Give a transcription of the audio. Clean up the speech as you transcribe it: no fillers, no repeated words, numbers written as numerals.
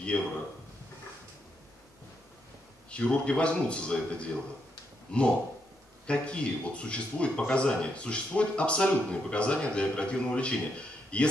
Евро. Хирурги возьмутся за это дело. Но какие вот существуют показания? Существуют абсолютные показания для оперативного лечения.